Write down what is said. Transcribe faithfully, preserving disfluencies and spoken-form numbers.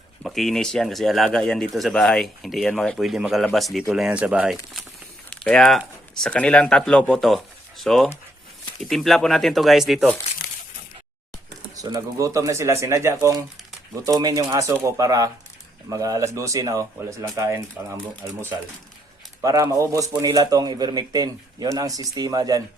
Makinis yan kasi alaga yan dito sa bahay. Hindi yan pwede makalabas, dito lang yan sa bahay. Kaya sa kanilang tatlo po to. So, itimpla po natin to guys dito. So nagugutom na sila. Sinadya kong gutumin yung aso ko para mag alas dose na oh, wala silang kain pang almusal. Para maubos po nila tong ivermectin. Yon ang sistema dyan.